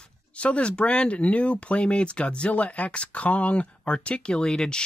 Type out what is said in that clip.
So this brand new Playmates Godzilla X Kong articulated